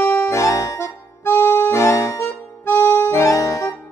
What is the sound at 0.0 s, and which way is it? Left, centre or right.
Music, left.